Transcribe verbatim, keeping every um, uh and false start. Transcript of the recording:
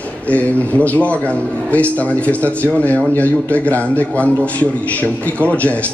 Eh, lo slogan di questa manifestazione è: ogni aiuto è grande quando fiorisce, un piccolo gesto.